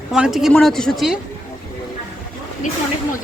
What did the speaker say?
তোমার কাছে কি মনে হচ্ছে সুচি? অনেক মজা।